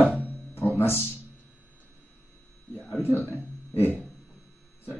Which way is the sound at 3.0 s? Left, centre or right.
Left.